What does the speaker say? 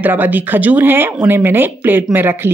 हैदराबादी खजूर हैं, उन्हें मैंने एक प्लेट में रख लिया।